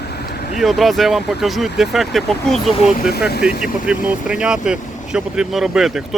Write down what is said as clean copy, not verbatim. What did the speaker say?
І одразу я вам покажу дефекти по кузову, дефекти, які потрібно устраняти, що потрібно робити. Хто